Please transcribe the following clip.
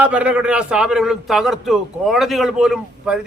ഭരണഘടനാ സ്ഥാപനങ്ങളും തകർത്തു. കോടതികൾ പോലും പരിധി.